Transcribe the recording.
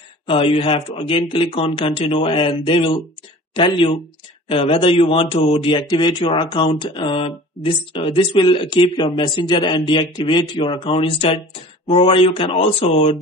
You have to again click on continue, and they will tell you whether you want to deactivate your account. This will keep your messenger and deactivate your account instead. Moreover, you can also